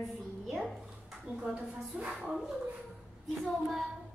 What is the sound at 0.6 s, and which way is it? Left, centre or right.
A woman's voice, centre.